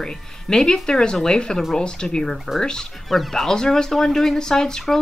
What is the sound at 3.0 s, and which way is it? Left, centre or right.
Speech, centre.